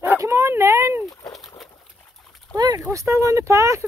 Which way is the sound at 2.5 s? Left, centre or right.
Right.